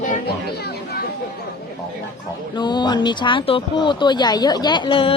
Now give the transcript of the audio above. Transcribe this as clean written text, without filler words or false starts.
นู่นมีช้างตัวผู้ตัวใหญ่เยอะแยะเล